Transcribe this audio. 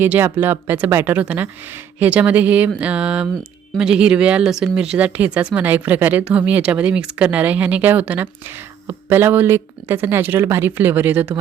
हे जे आपलं अप्प्याचं बॅटर होतं ना, ह्याच्यामध्ये हे म्हणजे हिरव्या लसूण मिरचीचा ठेचाच म्हणा एक प्रकारे, तो मी ह्याच्यामध्ये मिक्स करणार आहे. ह्याने काय होतं ना, अप्प्याला एक त्याचा नॅचरल भारी फ्लेवर येतो. तुम्हाला.